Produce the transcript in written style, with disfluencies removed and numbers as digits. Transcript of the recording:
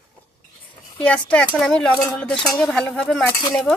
পেঁয়াজটা এখন আমি লবণ হলুদের সঙ্গে ভালোভাবে মাখিয়ে নেব।